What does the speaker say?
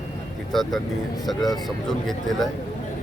तिथं त्यांनी सगळं समजून घेतलेलं आहे.